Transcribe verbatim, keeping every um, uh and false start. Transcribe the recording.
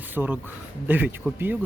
сорок дев'ять копійок.